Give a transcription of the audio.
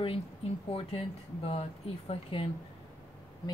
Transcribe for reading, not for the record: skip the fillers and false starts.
Important, but if I can.